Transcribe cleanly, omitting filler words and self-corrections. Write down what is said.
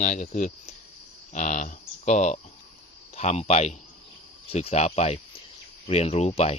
ง่ายๆก็คือ ก็ ทำไป ศึกษาไป เรียนรู้ไป